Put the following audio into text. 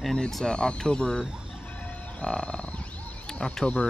And it's October.